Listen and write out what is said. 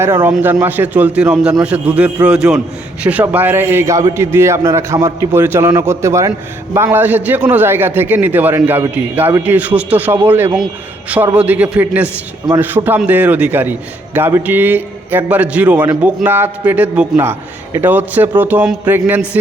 রমজান মাসে, চলতি রমজান মাসে দুধের প্রয়োজন, সেসব ভাইরা এই গাভীটি দিয়ে আপনারা খামারটি পরিচালনা করতে পারেন। বাংলাদেশের যে কোনো জায়গা থেকে নিতে পারেন গাভীটি। গাভীটি সুস্থ সবল এবং সর্বদিকে ফিটনেস, মানে সুঠাম দেহের অধিকারী। গাভীটি একবার জিরো, মানে বুকনা, পেটের বুকনা। এটা হচ্ছে প্রথম প্রেগনেন্সি।